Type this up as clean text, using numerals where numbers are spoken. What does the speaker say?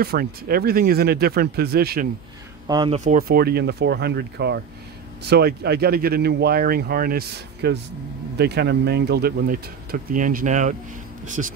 Different. Everything is in a different position on the 440 and the 400 car. So I got to get a new wiring harness because they kind of mangled it when they took the engine out.